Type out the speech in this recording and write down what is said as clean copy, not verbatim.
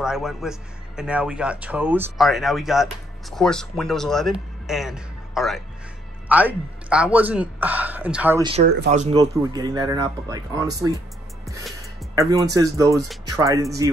I went with. And now we got toes. All right, now we got, of course, Windows 11. And all right, I wasn't entirely sure if I was gonna go through with getting that or not, but like honestly, everyone says those TridentZ